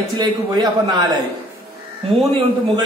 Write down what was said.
റൈറ്റിലേക്ക് പോയി, അപ്പൊ 4ആയി. 3 യൂണിറ്റ് മുകളിൽ.